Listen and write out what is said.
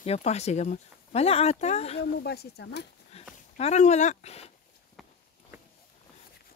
Ya pasi ka. Wala ata. Ayaw mo ba si Chama? Parang wala.